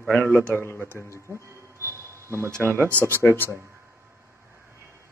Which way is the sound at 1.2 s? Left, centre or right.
Right.